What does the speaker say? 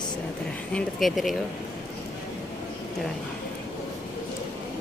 So, tara. Nindot kay diri oh. Tara.